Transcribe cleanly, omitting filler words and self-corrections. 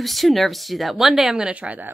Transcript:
I was too nervous to do that. One day I'm gonna try that.